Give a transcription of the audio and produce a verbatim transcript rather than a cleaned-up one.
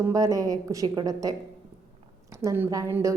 ತುಂಬಾ ಖುಷಿ ಕೊಡುತ್ತೆ ನನ್ನ ಬ್ರ್ಯಾಂಡು.